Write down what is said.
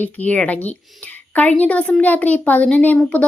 കീഴടങ്ങി. കഴിഞ്ഞ ദിവസം രാത്രി 11:30.